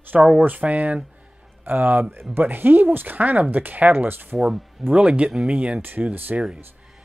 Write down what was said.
Star Wars fan, but he was kind of the catalyst for really getting me into the series.